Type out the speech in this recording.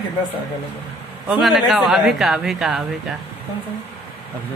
कितना सारा गाना बना। वो गाना गाओ, अभी का, अभी का, अभी का। कौन सा?